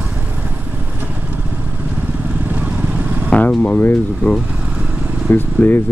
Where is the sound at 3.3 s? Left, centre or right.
Centre.